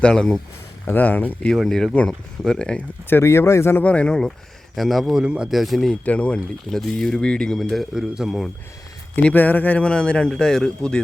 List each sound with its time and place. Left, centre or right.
0.0 s a man's voice: centre
0.9 s speech: left
1.5 s a man's voice: centre
3.1 s speech: left
3.8 s a man's voice: centre
4.7 s speech: centre
5.2 s speech: centre
5.5 s speech: centre
5.9 s a man's voice: centre
6.7 s a man's voice: centre
9.1 s a man's voice: left; by 11.0 s centre